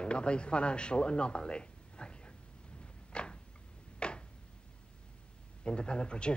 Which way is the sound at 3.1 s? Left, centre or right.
Left.